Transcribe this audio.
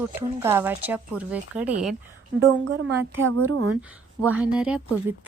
उठून गावाच्या पूर्वेकडील डोंगरमाथ्यावरून वाहणाऱ्या पवित्र.